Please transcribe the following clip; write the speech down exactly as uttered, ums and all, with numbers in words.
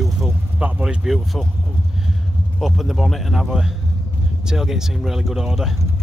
Beautiful, back body's beautiful. Open the bonnet and have a tailgate's in really good order.